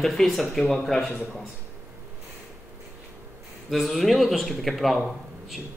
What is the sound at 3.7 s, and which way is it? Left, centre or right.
Speech, centre.